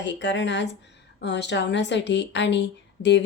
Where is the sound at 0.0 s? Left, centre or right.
Left.